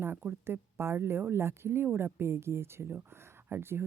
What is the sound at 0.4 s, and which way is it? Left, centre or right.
Speech, right.